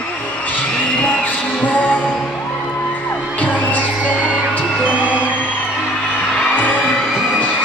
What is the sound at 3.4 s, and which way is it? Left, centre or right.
Music, left.